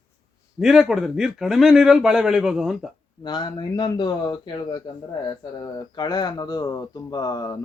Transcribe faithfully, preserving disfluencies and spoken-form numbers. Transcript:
ನೀರೇ ಕೊಡಿದ್ರೆ ನೀರು ಕಡಿಮೆ ನೀರಲ್ಲಿ ಬಾಳೆ ಬೆಳಿಬೋದು ಅಂತ. ನಾನು ಇನ್ನೊಂದು ಕೇಳ್ಬೇಕಂದ್ರೆ ಸರ್, ಕಳೆ ಅನ್ನೋದು ತುಂಬಾ.